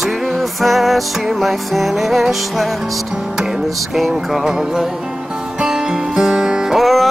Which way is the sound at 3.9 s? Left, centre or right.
Centre.